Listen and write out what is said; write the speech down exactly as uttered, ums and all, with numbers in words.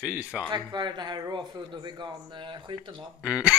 Fy fan. Tack vare det här raw food och vegan eh, skiten då. Mm.